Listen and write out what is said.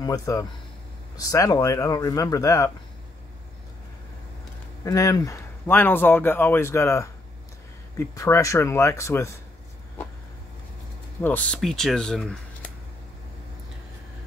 With a satellite. I don't remember that. And then Lionel's always got to be pressuring Lex with little speeches and.